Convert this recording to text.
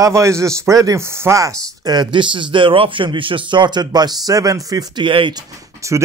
Lava is spreading fast. This is the eruption which started by 7:58 today.